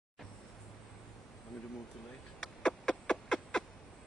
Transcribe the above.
Want me to move the light?